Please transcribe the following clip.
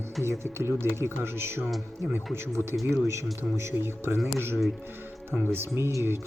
Є такі люди, які кажуть, що я не хочу бути віруючим, тому що їх принижують, там висміюють.